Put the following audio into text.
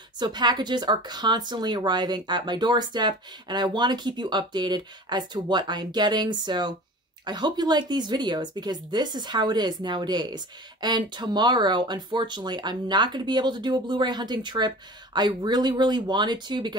So packages are constantly arriving at my doorstep, and I want to keep you updated as to what I am getting. So I hope you like these videos because this is how it is nowadays. And tomorrow, unfortunately, I'm not going to be able to do a Blu-ray hunting trip. I really, really wanted to because